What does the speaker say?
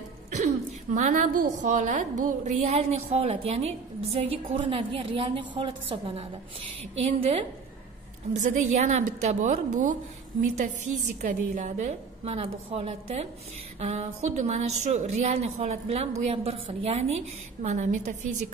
Mana bu holat, bu реальный holat, ya'ni bizaga ko'rinadigan реальный holat hisoblanadi. Endi bizada yana bitta bor, bu metafizika deyiladi. Mana bu holatda xuddi mana shu реальный holat bilan bu ham bir xil, ya'ni mana metafizika.